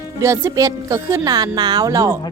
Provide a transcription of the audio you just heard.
เดือน 11 ก็คือหน้าหนาวแล้ว